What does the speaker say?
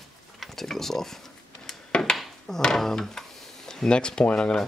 Take this off. Next point I'm gonna